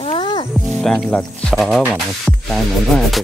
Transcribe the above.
Time लाग्छ भन्नु, time हुनु आँटेको।